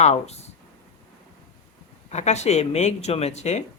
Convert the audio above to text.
Hours. আকাশে মেঘ জমেছে।